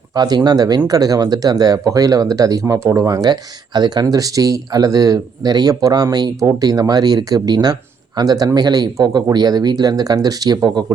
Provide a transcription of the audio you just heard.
பார்த்திங்கன்னா அந்த வெண்கடுகை வந்துட்டு அந்த புகையில் வந்துட்டு அதிகமாக போடுவாங்க. அது கண் திருஷ்டி அல்லது நிறைய பொறாமை போட்டி இந்த மாதிரி இருக்குது அப்படின்னா அந்த தன்மைகளை போக்கக்கூடிய, அது வீட்டிலேருந்து கண் திருஷ்டியை போக்கக்கூடிய.